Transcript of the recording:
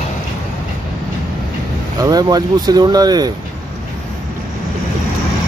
अबे मजबूत से जोड़ना रे।